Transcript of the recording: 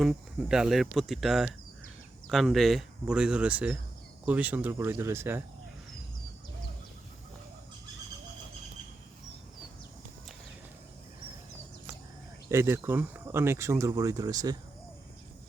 ডালের প্রতিটা কাণ্ডে বড়ই ধরেছে, খুবই সুন্দর বড়ই ধরেছে। এই দেখুন অনেক সুন্দর বড়ই ধরেছে।